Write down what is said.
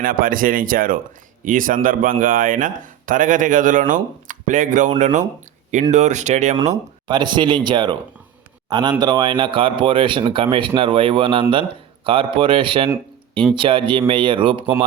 పరిశీలించారు. ఈ సందర్భంగా ఆయన తరగతి గదులను, ప్లే గ్రౌండ్ను, ఇండోర్ స్టేడియంను పరిశీలించారు. అనంతరం ఆయన corporation commissioner YO Nandan, corporation incharge mayor Roop Kumar.